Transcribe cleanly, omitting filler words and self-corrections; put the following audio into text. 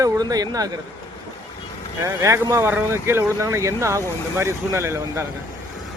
விழுந்தா என்ன ஆகுறது? வேகமாக வர்றவங்க கீழே விழுந்தாங்கன்னா என்ன ஆகும்? இந்த மாதிரி சூழ்நிலையில் வந்தாங்க.